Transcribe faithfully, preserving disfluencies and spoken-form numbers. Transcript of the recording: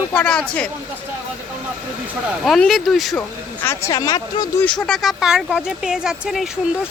করা আছে। পঞ্চাশ টাকা গজের কাপড় মাত্র দুইশো টাকা। অনলি দুইশো। আচ্ছা, মাত্র দুইশো টাকা পার গজে পেয়ে যাচ্ছেন এই সুন্দর।